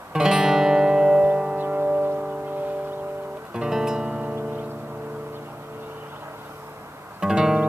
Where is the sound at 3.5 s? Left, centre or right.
Centre.